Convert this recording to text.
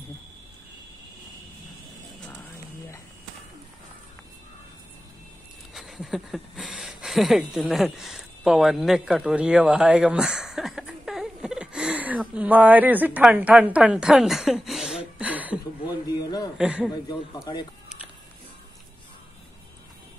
एक दिन पवन ने कटोरी बहाएगा मारी से ठन ठन ठन ठन। अगर कुछ बोल दियो ना भाई, जो पकड़े।